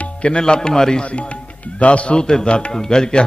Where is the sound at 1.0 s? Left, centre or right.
Left.